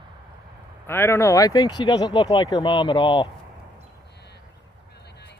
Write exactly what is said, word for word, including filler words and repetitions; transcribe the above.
I don't know. I think she doesn't look like her mom at all. Yeah, probably not.